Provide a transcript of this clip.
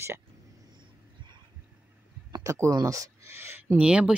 Такое у нас небо.